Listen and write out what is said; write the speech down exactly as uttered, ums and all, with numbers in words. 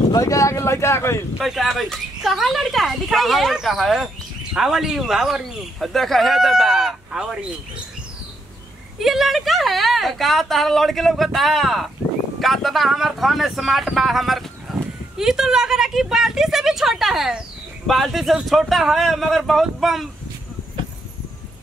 लड़का आ गई, लड़का आ गई, लड़का आ गई। कहाँ लड़का है, दिखाइए। कहाँ लड़का है? How are you? How are you? देखा है दादा। How are you? ये लड़का है। का तार लड़के लोग का का तना हमार धन स्मार्ट बा हमर। ये तो लग रहा कि बाल्टी से भी छोटा है। बाल्टी से छोटा है मगर बहुत बम।